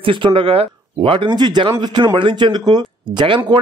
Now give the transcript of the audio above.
ప్రయత్నిస్తుండగా వాటి నుంచి జనం దృష్టిని మళ్లించేందుకు జగన్ కూడా.